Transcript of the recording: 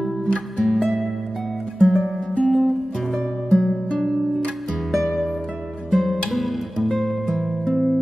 (no speech)